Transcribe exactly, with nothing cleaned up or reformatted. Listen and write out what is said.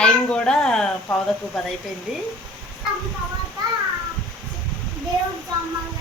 Time కూడా పావుతక్కువ పది అయిపోయింది. తర్వాత దేవుడి సామాన్లు.